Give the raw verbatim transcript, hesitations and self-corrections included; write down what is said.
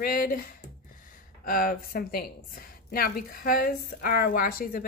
Rid of some things. Now, because our washi's a bit